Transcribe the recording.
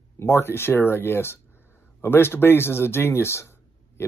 Market share, I guess. But Mr. Beast is a genius.